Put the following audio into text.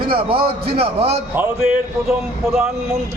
জিন্দাবাদ, জিন্দাবাদ। ভারতের প্রথম প্রধানমন্ত্রী।